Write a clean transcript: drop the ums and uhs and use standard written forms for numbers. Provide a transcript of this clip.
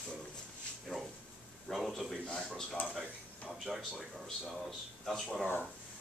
Of, relatively macroscopic objects like ourselves. That's what our